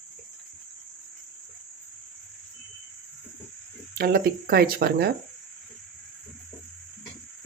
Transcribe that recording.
நல்லா திக்காயிடுச்சு பாருங்கள்.